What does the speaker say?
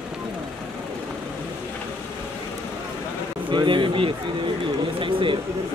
श्रीदेवी भी है, श्रीदेवी भी है, ये साइड से है।